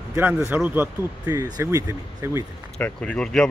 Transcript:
Un grande saluto a tutti, seguitemi, seguitemi. Ecco, ricordiamo.